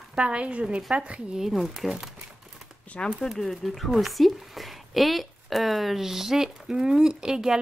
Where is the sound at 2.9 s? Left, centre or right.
Left.